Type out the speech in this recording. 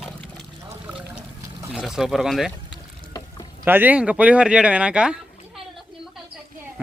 ఇంకా సూపర్గా ఉంది రాజీ. ఇంకా పులిహోర చేయడం వెనక.